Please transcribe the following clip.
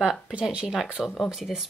But potentially like sort of obviously this